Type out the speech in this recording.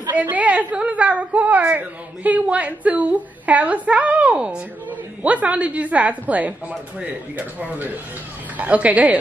And then as soon as I record, he wanted to have a song. What song did you decide to play? I'm about to play it. You got to pause it. Okay, go ahead.